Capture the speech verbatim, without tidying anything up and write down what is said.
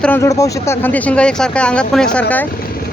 मित्रांनो, जोड पाहू शकता. खांदे शिंगा एकसारखा आहे, अंगात पण एकसारखा आहे.